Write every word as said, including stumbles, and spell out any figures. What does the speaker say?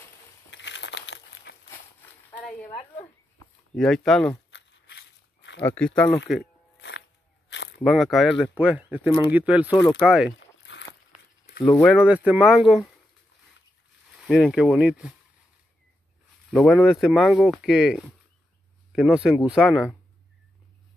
Para llevarlo. Y ahí están los. Aquí están los que van a caer después. Este manguito él solo cae. Lo bueno de este mango, miren qué bonito. Lo bueno de este mango que, que no se engusana.